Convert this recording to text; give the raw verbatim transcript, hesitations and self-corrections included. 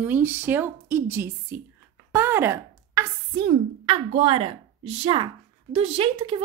Encheu e disse: Para! Assim, agora, já, do jeito que